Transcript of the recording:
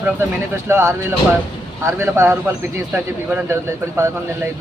ప్రభుత్వం మేనిఫెస్టోలో 6,016 రూపాయలు పింఛన్ ఇస్తా అని చెప్పి ఇవ్వడం జరుగుతుంది. ఇప్పటికి 11 నెలలు.